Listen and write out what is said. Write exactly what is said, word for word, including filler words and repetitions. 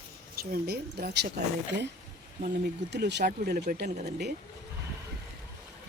చూడండి ద్రాక్షకాయలు అయితే మొన్న మీకు గుత్తులు షార్ట్ వీడియోలో పెట్టాను కదండి.